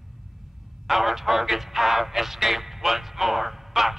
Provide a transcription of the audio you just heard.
Our targets have escaped once more, but